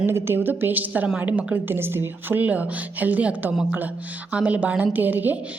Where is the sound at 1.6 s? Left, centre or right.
Right.